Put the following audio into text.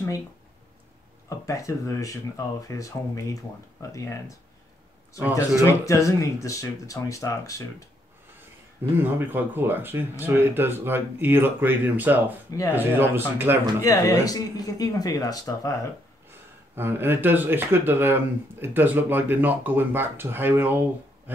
Make a better version of his homemade one at the end. So he doesn't need the suit, the Tony Stark suit. That'd be quite cool actually. Yeah. So it does, like, he'll upgrade himself. Because he's obviously clever enough. Yeah, he can figure that stuff out. And it does. It's good that it does look like they're not going back to how it all.